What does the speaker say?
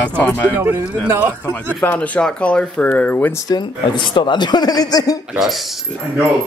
Last time I No. We found a shot caller for Winston. It's still not doing anything. I know.